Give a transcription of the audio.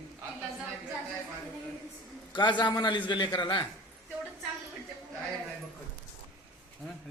का जा म्हणालीस ग लेकराला? तेवढंच चांगलं वाटते. हं?